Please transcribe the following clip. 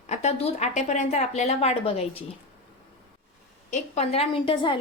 आता दूध आटेपर्यंत आपल्याला वाट बघायची. एक 15 मिनटं झाली.